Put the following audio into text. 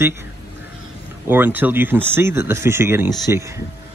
Sick, or until you can see that the fish are getting sick.